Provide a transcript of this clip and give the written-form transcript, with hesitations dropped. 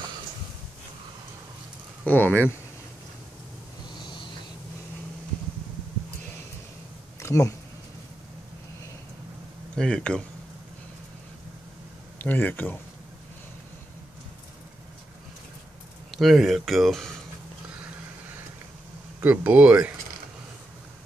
Come on, man. Come on. There you go. There you go. There you go. Good boy.